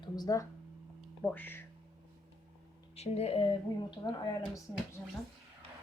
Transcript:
Yumurtamız da boş. Şimdi bu yumurtaların ayarlamasını yapacağım ben.